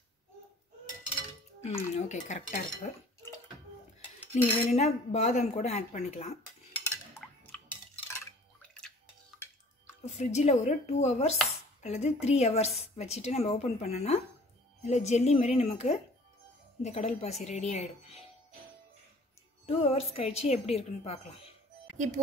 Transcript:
Okay, கரெக்டாக இருக்குது. நீங்கள் வேணும்னா பாதாம் கூட ஆட் பண்ணிக்கலாம். ஃப்ரிட்ஜில் ஒரு 2 ஹவர்ஸ் அல்லது 3 ஹவர்ஸ் வச்சுட்டு நம்ம ஓப்பன் பண்ணோன்னா இல்லை ஜெல்லி மாதிரி நமக்கு இந்த கடல் பாசி ரெடி ஆகிடும். 2 ஹவர்ஸ் கழித்து எப்படி இருக்குன்னு பார்க்கலாம். இப்போ.